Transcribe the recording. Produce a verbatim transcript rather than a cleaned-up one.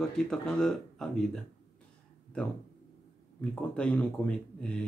Tô aqui tocando a vida. Então, me conta aí no comentário.